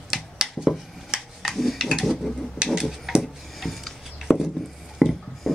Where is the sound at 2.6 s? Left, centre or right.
Centre.